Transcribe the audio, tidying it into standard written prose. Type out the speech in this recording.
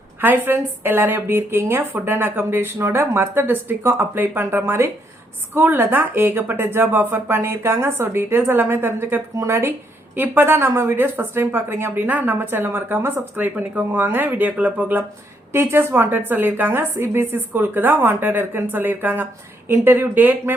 Hi friends, எல்லாரும் எப்படி இருக்கீங்க? ஃபுட் அண்ட் அக்கமடேஷனோட மற்ற டிஸ்ட்ரிக்டும் அப்ளை பண்ணுற மாதிரி ஸ்கூலில் தான் ஏகப்பட்ட ஜாப் ஆஃபர் பண்ணியிருக்காங்க. ஸோ டீட்டெயில்ஸ் எல்லாமே தெரிஞ்சுக்கிறதுக்கு முன்னாடி இப்போ தான் நம்ம videos first time பார்க்குறீங்க அப்படின்னா நம்ம சேனல் மறக்காமல் சப்ஸ்கிரைப் பண்ணிக்கோங்க. வாங்க வீடியோக்குள்ளே போகலாம். டீச்சர்ஸ் வாண்டட் சொல்லியிருக்காங்க. சிபிஎஸ்சி ஸ்கூலுக்கு தான் வாண்டட் இருக்குன்னு சொல்லியிருக்காங்க. இன்டர்வியூ டேட்மே.